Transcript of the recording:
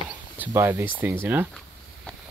To buy these things, you know?